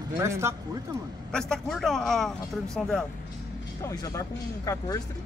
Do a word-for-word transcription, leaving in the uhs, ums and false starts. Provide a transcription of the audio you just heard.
Parece que tá curta, mano. Parece que tá curta a, a transmissão dela. Então, já tá com quatorze.